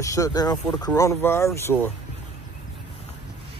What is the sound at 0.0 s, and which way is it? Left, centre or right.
Speech, centre.